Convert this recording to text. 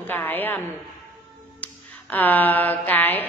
Cái.